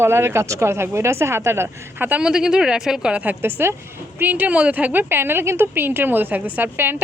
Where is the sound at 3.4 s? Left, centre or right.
Right.